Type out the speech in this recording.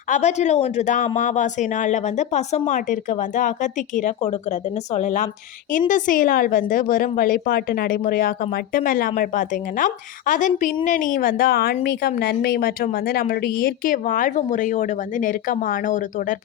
அவற்றில் ஒன்று தான் அமாவாசை நாளில் வந்து பசுமாட்டிற்கு வந்து அகத்திக்கீரை கொடுக்கறதுன்னு சொல்லலாம். இந்த செயலால் வந்து வெறும் வழிபாட்டு நடைமுறையாக மட்டுமல்லாமல் பார்த்தீங்கன்னா அதன் பின்னணி வந்து ஆன்மீகம், நன்மை மற்றும் வந்து நம்மளுடைய இயற்கை வாழ்வு முறையோடு வந்து நெருக்கமான ஒரு தொடர்பு.